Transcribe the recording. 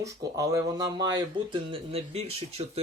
Але вона має бути не більше 4.